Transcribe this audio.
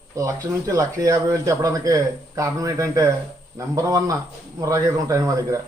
1,00,000 నుంచి 1,50,000 చెప్పడానికి కారణం ఏంటంటే నెంబర్ 1 ముర్రా గేదెలు ఉంటాయండి మా దగ్గర.